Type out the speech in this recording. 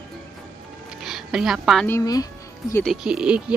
और यहाँ पानी में ये देखिए एक।